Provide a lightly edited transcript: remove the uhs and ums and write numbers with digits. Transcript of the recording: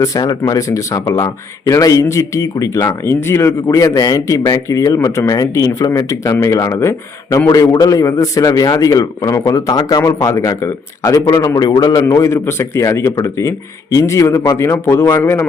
Salad மாதிரி செஞ்சு சாப்பிட்லாம். இல்லைனா இஞ்சி டீ குடிக்கலாம். இஞ்சியில் இருக்கக்கூடிய அந்த ஆன்டி பாக்டீரியல் மற்றும் ஆன்டி இன்ஃப்ளமேட்டரி தன்மைகளானது நம்முடைய உடலை வந்து சில வியாதிகள் நமக்கு வந்து தாக்காமல் பாதுகாக்குது. அதே போல் நம்முடைய உடலில் நோய் எதிர்ப்பு சக்தியை அதிகப்படுத்தி இஞ்சி வந்து பார்த்திங்கன்னா பொதுவாகவே நம்ம